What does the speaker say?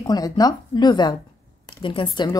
يكون عندنا le verbe. إذا كنستعملوا.